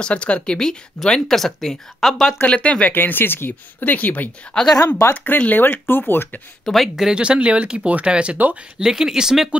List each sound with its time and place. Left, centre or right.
0.0 s speech: left; by 2.3 s centre
2.4 s speech: left
2.9 s speech: left
3.9 s speech: left
4.6 s speech: centre
5.1 s speech: left
6.6 s speech: centre
7.1 s speech: right
8.7 s speech: centre